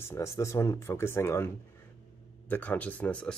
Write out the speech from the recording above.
This one focusing on the consciousness.